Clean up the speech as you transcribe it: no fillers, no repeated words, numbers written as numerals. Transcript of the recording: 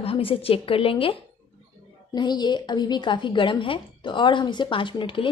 अब हम इसे चेक कर लेंगे। नहीं, ये अभी भी काफ़ी गर्म है, तो और हम इसे 5 मिनट के लिए।